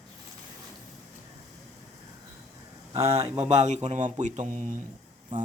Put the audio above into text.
Ibabahagi ko naman po itong